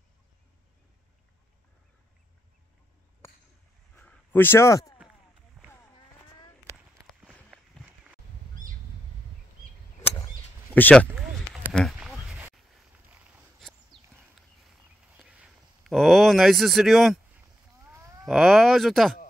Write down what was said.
Good shot. Good shot. 오, nice three on. 아, 좋다.